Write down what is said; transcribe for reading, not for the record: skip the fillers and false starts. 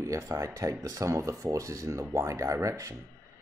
If I take the sum of the forces in the y direction.